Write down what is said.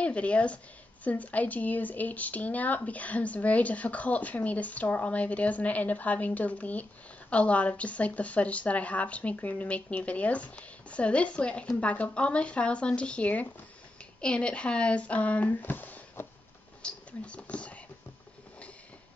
Videos. Since I do use HD now, it becomes very difficult for me to store all my videos, and I end up having to delete a lot of just like the footage that I have to make room to make new videos. So this way I can back up all my files onto here, and it has, what does it say?